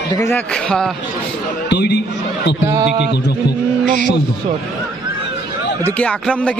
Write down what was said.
দেখা যাক। তৈরি অপরদিকে গোলরক্ষক সৌরভ। ওদিকে আকরাম দা।